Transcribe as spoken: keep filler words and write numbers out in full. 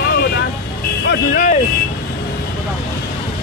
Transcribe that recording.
Oh,